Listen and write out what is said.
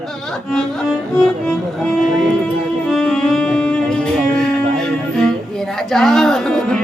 ஏ ராஜா.